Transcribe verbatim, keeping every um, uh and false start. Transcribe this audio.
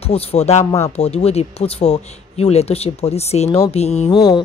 Put for that man body wey dey put for Yul Edochie body, say no be im own.